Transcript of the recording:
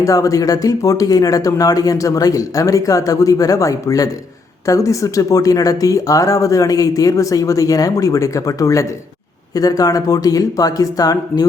5வது இடத்தில் போட்டியை நடத்தும் நாடு என்ற முறையில் அமெரிக்கா தகுதி பெற வாய்ப்புள்ளது. தகுதி சுற்று போட்டி நடத்தி 6வது அணியை தேர்வு செய்வது என முடிவெடுக்கப்பட்டுள்ளது. இதற்கான போட்டியில் பாகிஸ்தான், நியூ